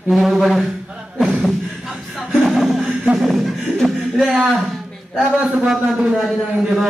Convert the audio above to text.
Hindi mo ba? Hindi ah. Tapos, supportan po natin ang Hindi.